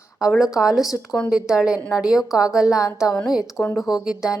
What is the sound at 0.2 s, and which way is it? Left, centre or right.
A woman's voice, centre.